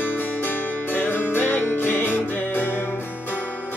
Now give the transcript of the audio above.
And the rain came down.